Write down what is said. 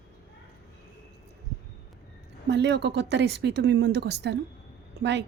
మళ్ళీ ఒక కొత్త రెసిపీతో మీ ముందుకు వస్తాను. బాయ్.